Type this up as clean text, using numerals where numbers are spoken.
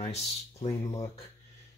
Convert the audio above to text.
Nice clean look.